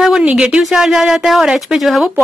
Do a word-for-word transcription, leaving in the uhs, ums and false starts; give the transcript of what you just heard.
है वो negative charge आ जाता है और H पे जो है वो।